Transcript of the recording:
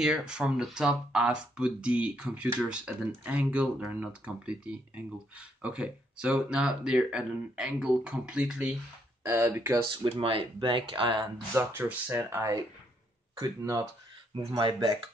Here from the top I've put the computers at an angle. They're not completely angled. Okay, so now they're at an angle completely, because with my back, and the doctor said I could not move my back.